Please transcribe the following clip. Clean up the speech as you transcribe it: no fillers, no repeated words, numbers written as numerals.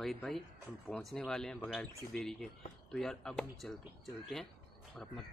वहीद भाई हम पहुंचने वाले हैं बगैर किसी देरी के। तो यार अब हम चलते हैं और अपना।